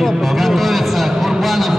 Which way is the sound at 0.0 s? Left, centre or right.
Centre.